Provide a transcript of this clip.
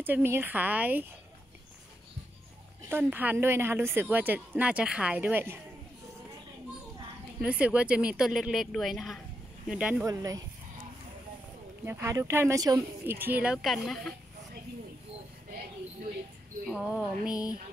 จะมีขาย ต้นพันธุ์ด้วยนะคะ รู้สึกว่าจะน่าจะขายด้วย รู้สึกว่าจะมีต้นเล็กๆด้วยนะคะ อยู่ด้านบนเลย เดี๋ยวพาทุกท่านมาชมอีกทีแล้วกันนะคะ โอ้มี